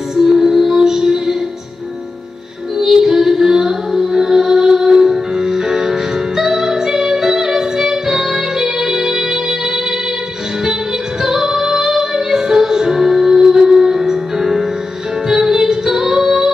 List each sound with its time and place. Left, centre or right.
0.1 s music: centre
2.8 s music: centre
11.2 s music: centre